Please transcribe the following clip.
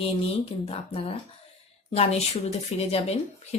নিয়েই কিন্তু আপনারা গানের শুরুতে ফিরে যাবেন।